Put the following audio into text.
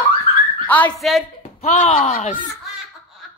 I said pause!